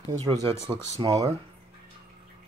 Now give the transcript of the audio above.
His rosettes look smaller.